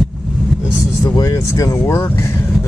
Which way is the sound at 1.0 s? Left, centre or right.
Left.